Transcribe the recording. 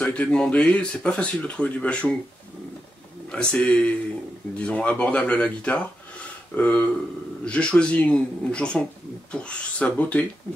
Ça a été demandé, c'est pas facile de trouver du Bashung assez, disons, abordable à la guitare. J'ai choisi une chanson pour sa beauté.